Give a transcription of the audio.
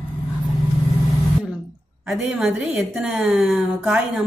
அதே மாதிரி எத்தனை காய் நம்ம.